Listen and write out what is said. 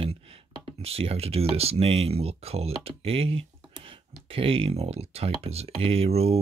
And see how to do this. Name, we'll call it A. Okay, model type is A row.